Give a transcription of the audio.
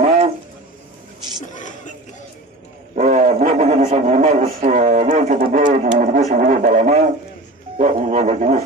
Βλέπω και τους αντιδημάρχους εδώ και τον πρόεδρο του Δημοτικού Συμβουλίου Παλαμά. Έχουμε δοκιμάσει.